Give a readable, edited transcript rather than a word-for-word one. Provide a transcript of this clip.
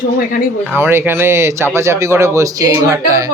আমরা এখানে চাপাচাপি করে বসছি এই ঘরটায়।